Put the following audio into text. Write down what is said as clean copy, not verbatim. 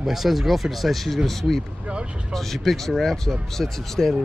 My son's girlfriend decides she's going to sweep. So she picks the wraps up, sets them standing.